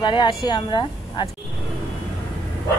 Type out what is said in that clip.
এবারে আসি আমরা আজ।